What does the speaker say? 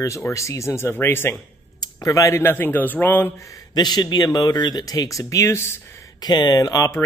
Or seasons of racing. Provided nothing goes wrong, this should be a motor that takes abuse, can operate.